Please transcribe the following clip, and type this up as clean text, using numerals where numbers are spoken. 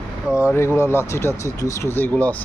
Regular lassi টাচ্ছি, juice টুস এগুলো আছে।